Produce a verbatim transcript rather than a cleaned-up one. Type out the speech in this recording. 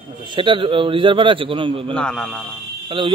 আচ্ছা, সেটার রিজার্ভার আছে কোনো? মানে না না না না। তাহলে ওই।